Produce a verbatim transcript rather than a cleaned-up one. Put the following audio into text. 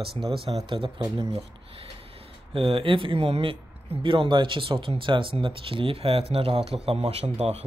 Arasında da sənədlərdə problem yoxdur. Ev ümumi bir nöqtə iki sotun içərisində tikilib, həyətinə rahatlıqla maşın daxil.